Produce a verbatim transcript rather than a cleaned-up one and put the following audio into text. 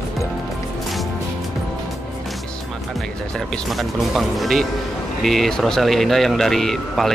Servis makan ya guys, servis makan penumpang. Jadi di Rosalia Indah yang dari Palembang.